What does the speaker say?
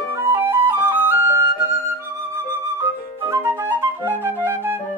(no speech)